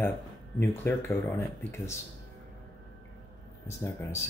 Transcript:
Have new clear coat on it because it's not going to